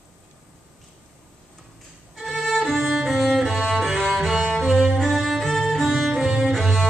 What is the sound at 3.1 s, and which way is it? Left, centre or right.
Cello, centre.